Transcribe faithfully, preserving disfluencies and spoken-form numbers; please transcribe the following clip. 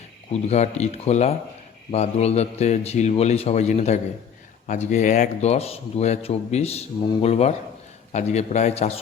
কুদঘাট ইটখোলা বা দোলাল দত্তের ঝিল বলেই সবাই জেনে থাকে। আজকে এক দশ দু হাজার চব্বিশ মঙ্গলবার, আজকে প্রায় চারশো।